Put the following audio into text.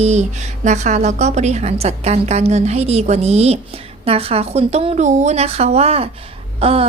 ๆนะคะ แล้วก็บริหารจัดการการเงินให้ดีกว่านี้นะคะ คุณต้องรู้นะคะว่า